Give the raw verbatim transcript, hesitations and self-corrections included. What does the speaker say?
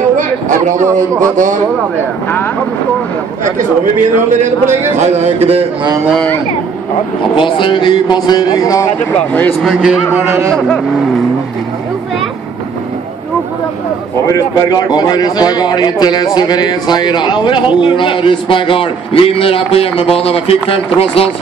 Det er bra du har orden på dette her. Det er ikke så mye mindre allerede på lenger. Nei, det er ikke det, men uh, han passer ny passering da. Og Espen Kerem her nede. Kommer Rustberg Gard. Kommer Rustberg Gard inn til en suveren seier da. Ola Rustberg Gard vinner her på hjemmebane. Fikk femteplass.